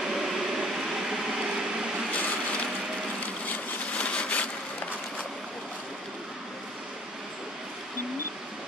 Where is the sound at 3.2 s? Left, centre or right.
Left.